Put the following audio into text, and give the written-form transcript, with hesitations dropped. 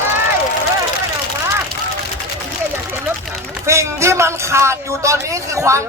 สิ่งที่มันขาดอยู่ตอนนี้คือความ